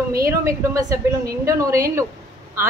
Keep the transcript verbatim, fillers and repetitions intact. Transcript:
మీరు మీ కుటుంబ సభ్యులు నిండు నూరేండ్లు.